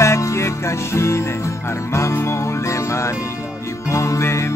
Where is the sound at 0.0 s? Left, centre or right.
Left.